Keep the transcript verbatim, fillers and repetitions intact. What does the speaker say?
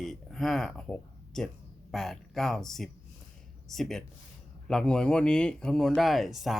ห้า หก เจ็ด แปด เก้า สิบ สิบเอ็ด หลักหน่วยงวดนี้คำนวณได้